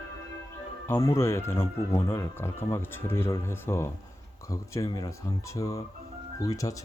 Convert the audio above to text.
아물어야 되는 부분을 깔끔하게 처리를 해서 가급적이면 상처 부위 자체.